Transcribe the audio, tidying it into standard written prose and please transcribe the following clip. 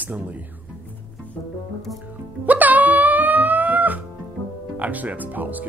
Instantly. What the? Actually, that's a Powell's.